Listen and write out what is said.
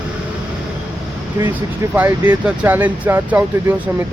365 डेचा चॅलेंजचा चौथा दिवस आहे.